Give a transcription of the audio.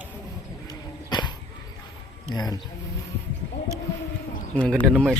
Yan. Ang ganda ng mga.